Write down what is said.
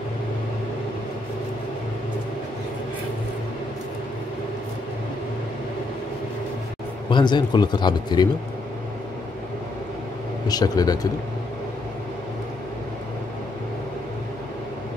وهنزين كل قطعة بالكريمة بالشكل ده كده.